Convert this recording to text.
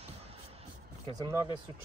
Perché se no che succede?